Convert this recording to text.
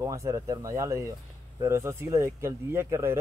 Van a ser eterno allá, le dije. Pero eso sí, le dije que el día que regrese.